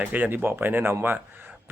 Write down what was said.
ก็อย่างที่บอกไปแนะนำว่า